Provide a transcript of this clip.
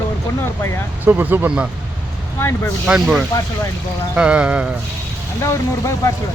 ஒரு பொண்ணு ஒரு பையன். சூப்பர் சூப்பர்ண்ணா. வாங்கிட்டு போய் வாங்கிட்டு போவேன். பார்சல் வாங்கிட்டு போவேன். ஆ ஆ, ஆ. அந்த ஒரு 100 ரூபாய்க்கு பார்சல்.